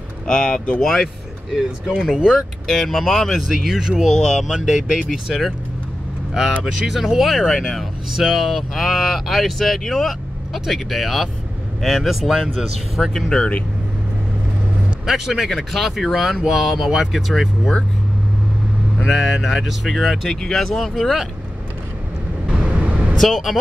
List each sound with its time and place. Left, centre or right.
0.3 s speech: centre
1.0 s speech: centre
2.3 s speech: centre
3.4 s speech: centre
4.1 s speech: centre
4.8 s speech: centre
6.6 s speech: centre
8.2 s speech: centre
15.0 s speech: centre
18.9 s speech: centre
22.5 s vehicle: centre
23.1 s speech: centre